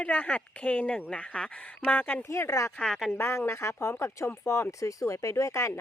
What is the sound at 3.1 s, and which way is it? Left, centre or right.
Speech, left.